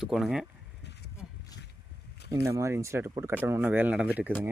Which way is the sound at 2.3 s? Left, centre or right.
Right.